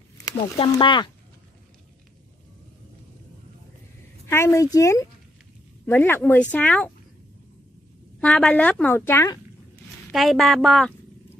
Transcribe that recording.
130. 29 Vĩnh Lộc 16, hoa ba lớp màu trắng, cây ba bo.